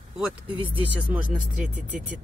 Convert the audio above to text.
Вот везде сейчас можно встретить эти.